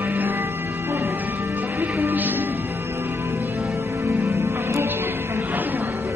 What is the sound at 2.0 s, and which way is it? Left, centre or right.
Music, right.